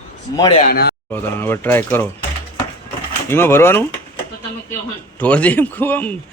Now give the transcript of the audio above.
મળ્યા અને તો તમે હવે ટ્રાય કરો. એમાં ભરવાનું. તો તમે કહો હન. ઢોર દે એમ કહું આમ.